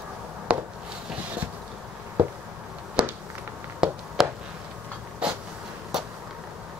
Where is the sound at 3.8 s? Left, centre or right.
Centre.